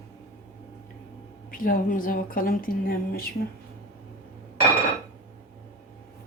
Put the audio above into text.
Pilavımıza bakalım dinlenmiş mi?